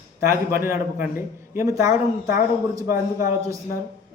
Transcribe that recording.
తాగి బండి నడపకండి. ఏమి తాగడం గురించి ఎందుకు ఆలోచిస్తున్నారు?